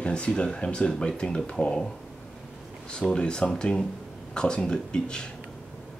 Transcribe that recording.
You can see the hamster is biting the paw, so there is something causing the itch.